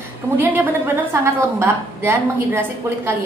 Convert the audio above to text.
Kemudian dia benar-benar sangat lembab dan menghidrasi kulit kalian.